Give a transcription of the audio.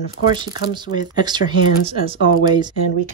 And of course, she comes with extra hands as always, and we